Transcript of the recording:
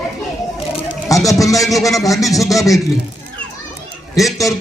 आता 15 एक लोकांना भांडी सुद्धा भेटली. हे.